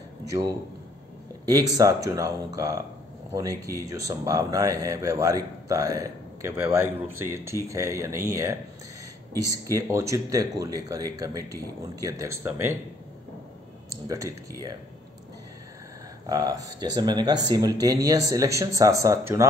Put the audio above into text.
जो एक साथ चुनावों का होने की जो संभावनाएं हैं, व्यवहारिकता है कि व्यवहारिक रूप से ये ठीक है या नहीं है, इसके औचित्य को लेकर एक कमेटी उनकी अध्यक्षता में गठित की है। जैसे मैंने कहा, सिमल्टेनियस इलेक्शन, साथ साथ चुनाव।